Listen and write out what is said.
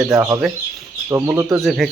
দেওয়া হবে। তো মূলত যে